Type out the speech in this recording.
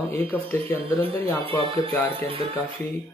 एक हफ्ते के अंदर अंदर ही आपको आपके प्यार के अंदर काफ़ी।